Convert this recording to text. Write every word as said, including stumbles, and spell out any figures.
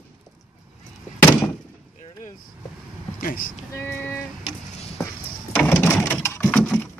There it is. Nice.